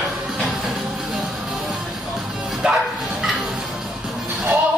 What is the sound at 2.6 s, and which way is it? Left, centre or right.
Bow-wow, centre.